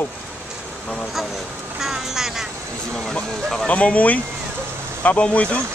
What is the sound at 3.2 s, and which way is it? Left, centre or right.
Speech, centre.